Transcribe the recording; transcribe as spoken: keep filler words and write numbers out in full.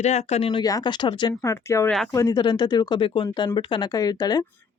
ಇರೇ ಅಕ್ಕ, ನೀನು ಯಾಕೆ ಅಷ್ಟು ಅರ್ಜೆಂಟ್ ಮಾಡ್ತೀಯ, ಅವ್ರು ಯಾಕೆ ಬಂದಿದ್ದಾರೆ ಅಂತ ತಿಳ್ಕೊಬೇಕು ಅಂತ ಅಂದ್ಬಿಟ್ಟು ಕನಕ ಹೇಳ್ತಾಳೆ.